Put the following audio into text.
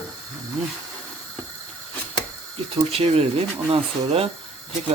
Bir tur çevirelim. Ondan sonra tekrar.